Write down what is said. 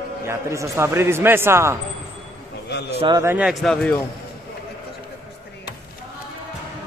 Για τρεις ο Σταυρίδης μέσα. 49-62.